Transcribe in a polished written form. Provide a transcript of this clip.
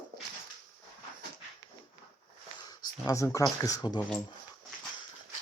Znalazłem klatkę schodową.